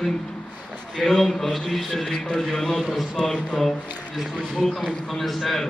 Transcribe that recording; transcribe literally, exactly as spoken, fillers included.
Kierunku. Oczywiście, jeżeli chodzi o motorsport, to jest tu dwóch koneserów.